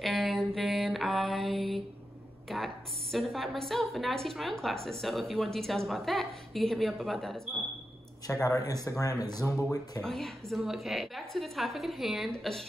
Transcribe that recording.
And then I got certified myself, and now I teach my own classes. So if you want details about that, you can hit me up about that as well. Check out our Instagram @zumbawithkay. Oh yeah, Zumba with Kay. Back to the topic at hand,